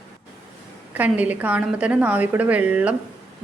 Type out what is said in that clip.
കണ്ടില്ലേ, കാണുമ്പോൾ തന്നെ നാവിൽ കൂടെ വെള്ളം.